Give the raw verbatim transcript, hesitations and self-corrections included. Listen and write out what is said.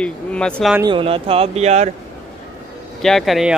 मसला नहीं होना था। अब यार क्या करें।